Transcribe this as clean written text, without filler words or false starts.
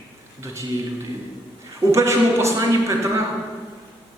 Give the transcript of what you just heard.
до тієї людини. У першому посланні Петра.